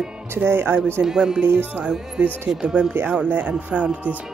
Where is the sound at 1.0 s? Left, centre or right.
Centre.